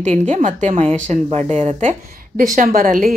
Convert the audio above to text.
19ಗೆ ಮತ್ತೆ ಮಹೇಶನ್ ಬರ್ಡೇ ಇರುತ್ತೆ. ಡಿಸೆಂಬರಲ್ಲಿ.